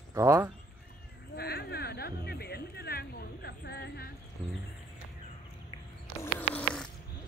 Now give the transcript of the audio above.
Có. Đã ha, đó có cái biển cái ra ngồi uống cà phê ha. Ừ.